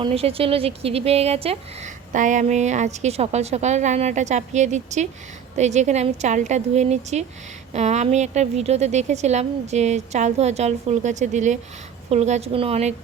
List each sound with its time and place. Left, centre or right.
0.0 s a woman's voice: right